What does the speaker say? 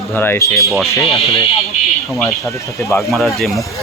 ধরা এসে বসে। আসলে সময়ের সাথে সাথে বাগমারার যে মুখ।